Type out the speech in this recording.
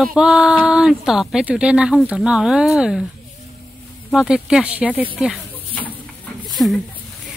Bọn tỏ cái tụi đây là không tỏ nó lo tê tia xía tê tia.